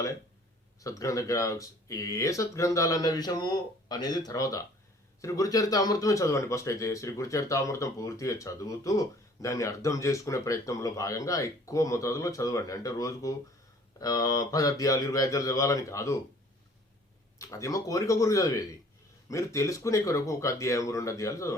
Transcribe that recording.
సద్గ్రంథ ఏ సద్గ్రంథాలు అన్న విషయము అనేది తర్వాత. శ్రీ గురుచరితామృతమే చదవండి ఫస్ట్. అయితే శ్రీ గురుచరితామృతం పూర్తిగా చదువుతూ దాన్ని అర్థం చేసుకునే ప్రయత్నంలో భాగంగా ఎక్కువ మోతాదులో చదవండి. అంటే రోజుకు 10 అధ్యాయాలు 20 అధ్యాయాలు చదవాలని కాదు, అదేమో కోరిక కొరకు చదివేది. మీరు తెలుసుకునే కొరకు ఒక అధ్యాయం 2 అధ్యాయాలు చదవండి.